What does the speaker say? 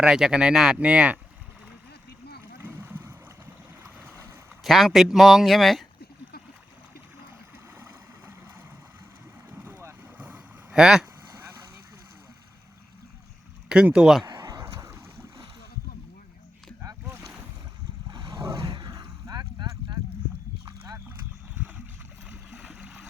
อะไรจากไหนนาดเนี่ย ช้างติดมองใช่ไหม ฮะ ครึ่งตัว